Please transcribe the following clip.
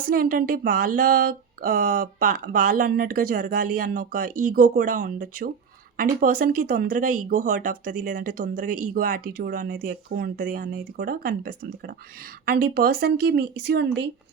ఏంటంటే వాళ్ళన్నట్టుగా జరగాలి అన్న ఒక ఈగో కూడా ఉండొచ్చు. అండ్ ఈ పర్సన్కి తొందరగా ఈగో హర్ట్ అవుతది. లేదంటే తొందరగా ఈగో యాటిట్యూడ్ అనేది ఎక్కువ ఉంటది అనేది కూడా కనిపిస్తుంది ఇక్కడ. అండ్ ఈ పర్సన్కి మీ చూడండి.